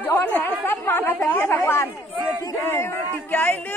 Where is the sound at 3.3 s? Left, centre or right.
Left.